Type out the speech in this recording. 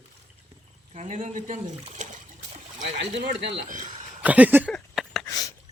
कण्णीदोंद. भाई, घाली नोड त्यांना.